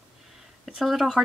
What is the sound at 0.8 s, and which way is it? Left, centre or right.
Speech, centre.